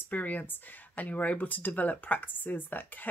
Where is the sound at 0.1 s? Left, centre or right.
Left.